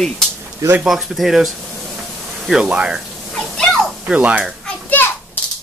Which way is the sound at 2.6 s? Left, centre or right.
Centre.